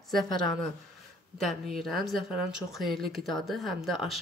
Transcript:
Zəfəranı dəmləyirəm. Zəfəran çox xeyirli qidadır, həm də aşırı.